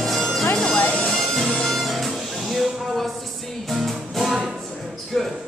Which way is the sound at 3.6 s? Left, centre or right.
Centre.